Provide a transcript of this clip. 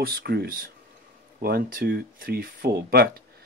Screws. 1, 2, 3, 4. But